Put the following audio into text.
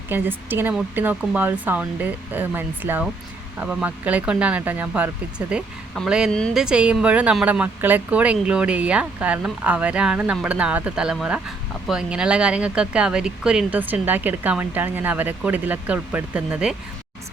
ഇങ്ങനെ ജസ്റ്റ് ഇങ്ങനെ മുട്ടി നോക്കുമ്പോൾ ആ ഒരു സൗണ്ട് മനസ്സിലാവും. അപ്പോൾ മക്കളെ കൊണ്ടാണ് കേട്ടോ ഞാൻ പറപ്പിച്ചത്. നമ്മൾ എന്ത് ചെയ്യുമ്പോഴും നമ്മുടെ മക്കളെ കൂടെ ഇൻക്ലൂഡ് ചെയ്യുക, കാരണം അവരാണ് നമ്മുടെ നാളത്തെ തലമുറ. അപ്പോൾ ഇങ്ങനെയുള്ള കാര്യങ്ങൾക്കൊക്കെ അവർക്കൊരു ഇൻട്രസ്റ്റ് ഉണ്ടാക്കിയെടുക്കാൻ വേണ്ടിയിട്ടാണ് ഞാൻ അവരെ കൂടെ ഇതിലൊക്കെ ഉൾപ്പെടുത്തുന്നത്.